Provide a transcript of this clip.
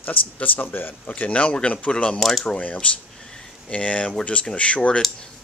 That's not bad. Okay, now we're going to put it on microamps, and we're just going to short it.